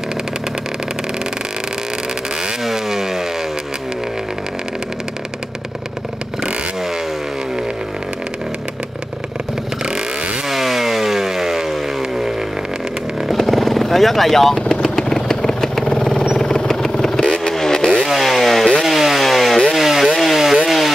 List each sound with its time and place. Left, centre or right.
2.6 s chainsaw: centre
9.8 s vehicle: centre
10.5 s vehicle: centre
13.3 s vehicle: centre
18.0 s chainsaw: centre
19.7 s vehicle: centre
20.6 s chainsaw: centre